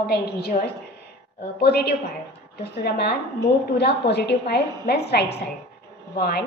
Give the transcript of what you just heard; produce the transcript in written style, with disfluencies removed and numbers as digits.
Of the integers, positive 5. So the man move to the positive 5 means right side. 1.